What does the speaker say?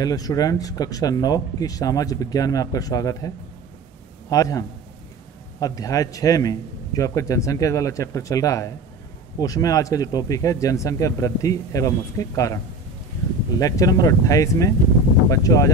Hello students, कक्षा 9 की सामाजिक विज्ञान में आपका स्वागत है। आज हम अध्याय 6 में जो आपका जनसंख्या वाला चैप्टर चल रहा है उसमें आज का जो टॉपिक है जनसंख्या वृद्धि एवं उसके कारण। लेक्चर नंबर 28 में बच्चों आज।